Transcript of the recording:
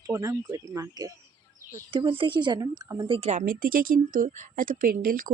প্রণাম করি মাকে। সত্যি বলতে কি জানো, আমাদের গ্রামের দিকে কিন্তু এত প্যান্ডেল।